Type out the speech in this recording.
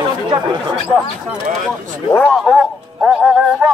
On va.